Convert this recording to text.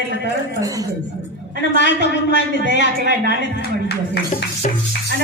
એટલે તરત પલટી જાય છે. અને મારે તો ગુરુ મહારાજની દયા કહેવાય, નાનેથી મળી ગયો છે. અને